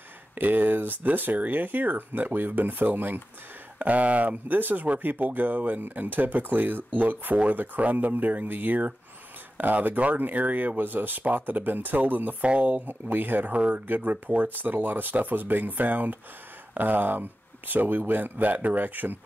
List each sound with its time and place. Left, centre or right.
0.4 s speech: right
12.4 s speech: right
12.8 s speech: right